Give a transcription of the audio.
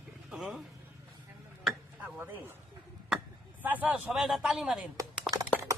আল্লাহ রে। চাচা, সবাই একটা তালি মারেন।